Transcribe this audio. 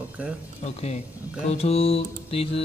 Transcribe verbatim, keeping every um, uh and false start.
Okay. Okay. Okay. Go to this.